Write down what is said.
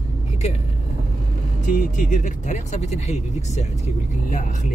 حيت تيدير داك التعليق صافي تنحيدو ديك الساعات، كيقول لك لا خلي.